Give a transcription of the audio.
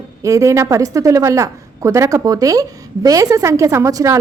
ఏదైనా పరిస్థితుల వల్ల కుదరకపోతే బేస సంఖ్య సంవత్సరాలు.